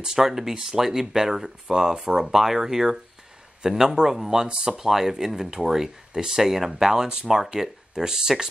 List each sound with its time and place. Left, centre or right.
0.0 s speech: centre